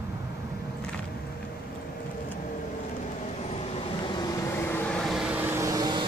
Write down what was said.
(no speech)